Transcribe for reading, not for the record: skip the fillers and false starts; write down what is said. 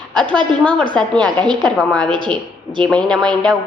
અથવા ધીમા વરસાદની આગાહી કરવામાં આવે છે. જે મહિનામાં ઈંડા.